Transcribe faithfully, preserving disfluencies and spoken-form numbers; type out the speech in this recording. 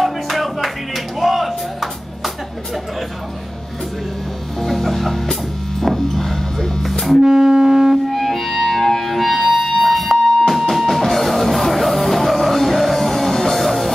Myself, Lazzini, go on!